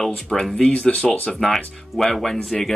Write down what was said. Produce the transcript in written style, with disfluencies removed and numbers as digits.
Hillsborough, and these are the sorts of nights where Wednesday are going